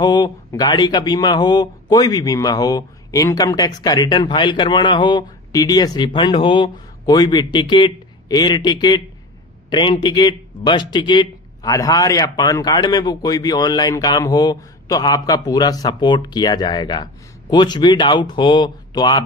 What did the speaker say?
हो, गाड़ी का बीमा हो, कोई भी बीमा हो, इनकम टैक्स का रिटर्न फाइल करवाना हो, टीडीएस रिफंड हो, कोई भी ticket, air ticket, train ticket, bus ticket, Aadhaar या पान कार्ड में भी कोई भी ऑनलाइन काम हो तो आपका पूरा सपोर्ट किया जाएगा। कुछ भी डाउट हो तो आप।